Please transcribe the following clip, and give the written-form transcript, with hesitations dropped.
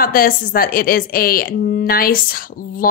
This is that it is a nice